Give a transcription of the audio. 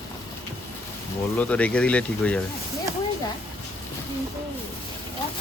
বললো তো রেখে দিলে ঠিক হয়ে যাবে। সে হয়ে যায়, কিন্তু।